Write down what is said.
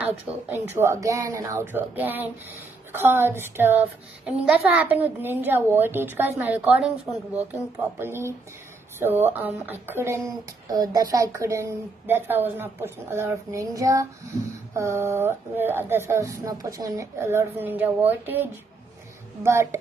Outro, intro again, and outro again, record stuff. I mean, that's what happened with Ninja Vortage, guys. My recordings weren't working properly, so I couldn't, that's why I was not posting a lot of Ninja. That's why I was not posting a lot of Ninja Vortage. But